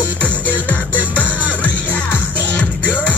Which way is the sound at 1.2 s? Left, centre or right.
Left.